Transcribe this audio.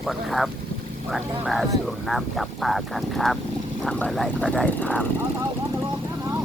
คนครับ วันนี้มาสูบน้ำจับปลากันครับทำอะไรก็ได้ทำ